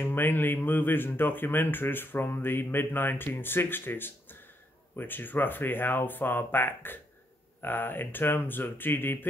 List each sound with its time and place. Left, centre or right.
0.0 s speech: left